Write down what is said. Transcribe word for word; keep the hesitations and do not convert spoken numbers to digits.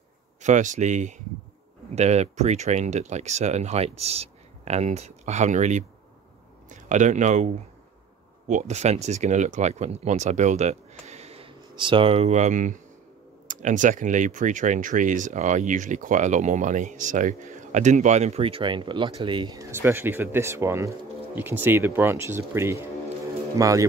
Firstly, they're pre-trained at like certain heights, and I haven't really, I don't know what the fence is gonna look like when, once I build it. So, um, and secondly, pre-trained trees are usually quite a lot more money. So I didn't buy them pre-trained, but luckily, especially for this one, you can see the branches are pretty malleable.